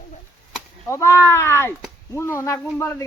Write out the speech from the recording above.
ও ভাই, মুনো না কোন।